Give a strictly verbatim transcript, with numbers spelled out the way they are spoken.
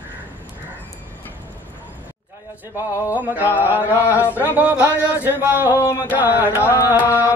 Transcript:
जय शिव ओमकारा प्रभु भय शिव ओमकारा।